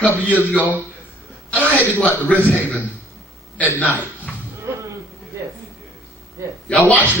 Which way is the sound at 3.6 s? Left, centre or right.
Left.